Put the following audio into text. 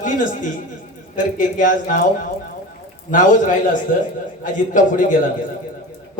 नसती तर के के आज नावच राहिलं असतं, आज इतका पुढे गेला नसता.